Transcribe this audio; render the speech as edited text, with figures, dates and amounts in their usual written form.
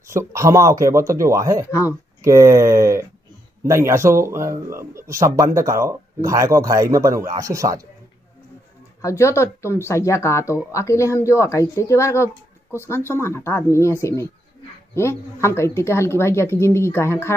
सो हमाओ कहबो तो जो आहे। हाँ। कि नहीं, ऐसो सब बंद करो, घाय को घाय में बनो सो साज। हाँ, जो तो तुम सही कहा, तो अकेले हम जो कहते कि बार कुछ कन सुमानत आदमी ऐसे में, हैं? हम कहते कि हल्की भैया की जिंदगी का है खराब।